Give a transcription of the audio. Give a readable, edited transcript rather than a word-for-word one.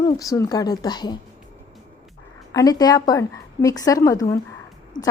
उपसून काढत आहे आणि ते आपण मिक्सरमधून.